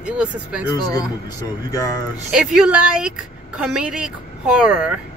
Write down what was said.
It was suspenseful. It was a good movie. So if you guys, if you like comedic horror.